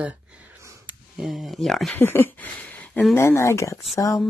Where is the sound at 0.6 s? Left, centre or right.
Right.